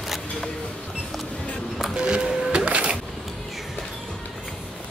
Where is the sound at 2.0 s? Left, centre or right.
Centre.